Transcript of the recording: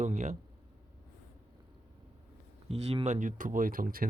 이야? 20만 유튜버의 정체는?